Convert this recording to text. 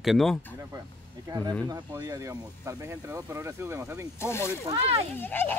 Que no. Mira, pues, es que realmente no se podía, digamos, tal vez entre dos, pero hubiera sido demasiado incómodo ir con...